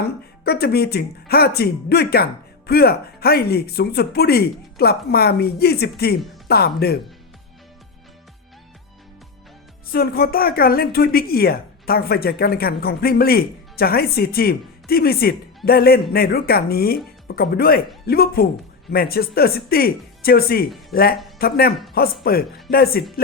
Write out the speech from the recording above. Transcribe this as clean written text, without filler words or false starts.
ก็จะมีถึง 5 ทีมด้วยกัน เพื่อให้ลีกสูงสุดผู้ดีกลับมามี 20 ทีมตามเดิม ส่วนโควต้าการเล่นถ้วยบิ๊กเอียร์ทางฝ่ายจัดการแข่งขันของพรีเมียร์ลีกจะให้ 4 ทีมที่มีสิทธิ์ได้เล่นในฤดูกาลนี้ ประกอบไปด้วยลิเวอร์พูลแมนเชสเตอร์ซิตี้เชลซีและท็อตแนมฮอสเปอร์ได้สิทธิ์